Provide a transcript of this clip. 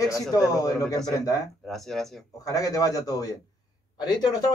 Éxito en lo que emprenda, ¿eh? Gracias, gracias. Ojalá que te vaya todo bien. Arielito, no estamos.